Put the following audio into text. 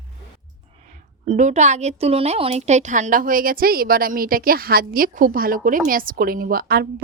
ডোটা আগের তুলনায় অনেকটাই ঠান্ডা হয়ে গেছে। এবার আমি এটাকে হাত দিয়ে খুব ভালো করে ম্যাশ করে নিব। আর